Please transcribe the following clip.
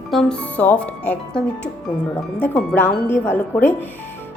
একদম সফট, একদম একটু অন্যরকম। দেখো ব্রাউন দিয়ে ভালো করে।